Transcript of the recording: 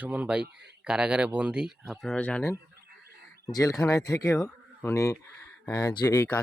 সুমন ভাই কারাগারে বন্দি, আপনারা জানেন। জেলখানায় থেকেও উনি যে এই কাজ।